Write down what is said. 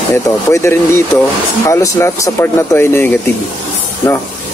Ito, pwede rin dito. Halos lahat sa part na to ay negative, no?